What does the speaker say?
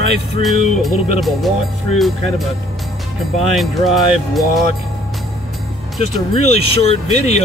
Drive through, a little bit of a walk through, kind of a combined drive, walk. Just a really short video.